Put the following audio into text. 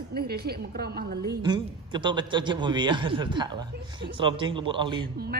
នេះរលាកមកក្រមអស់លលីង ក៏ទៅដល់ជាមួយវាថាឡាស្របជាងរបួសអស់លីង។